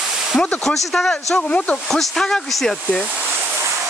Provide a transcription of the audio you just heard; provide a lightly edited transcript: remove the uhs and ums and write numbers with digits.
もっと腰高い、翔子、もっと腰高くしてやって。